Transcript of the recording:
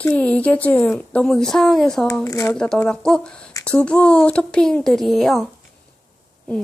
이게 지금 너무 이상해서 그냥 여기다 넣어놨고 두부 토핑들이에요.